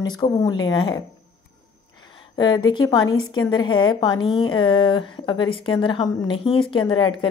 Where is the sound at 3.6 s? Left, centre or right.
Centre.